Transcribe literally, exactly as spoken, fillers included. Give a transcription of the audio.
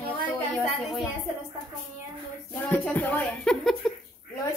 No alcanzando y ya se lo está comiendo. No lo eché cebolla. Lo